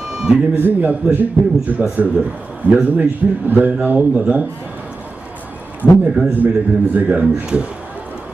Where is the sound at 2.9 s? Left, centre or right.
Right.